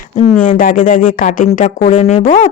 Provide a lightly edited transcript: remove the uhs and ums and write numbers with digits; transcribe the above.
দাগে দাগে কাটিংটা করে নেব।